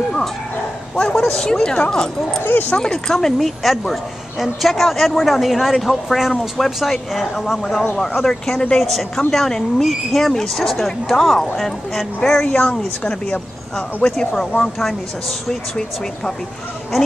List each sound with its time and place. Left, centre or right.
0.9 s a woman's voice: centre
8.5 s a woman's voice: centre
8.8 s a woman's voice: centre
11.3 s a woman's voice: centre